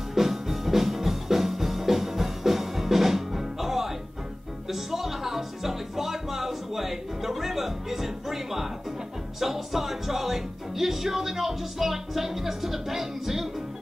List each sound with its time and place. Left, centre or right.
0.1 s music: centre